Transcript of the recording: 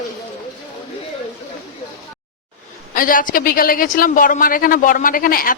এই যে আজকে বিকালে গেছিলাম বড়মার এখানে, বড়মার এখানে।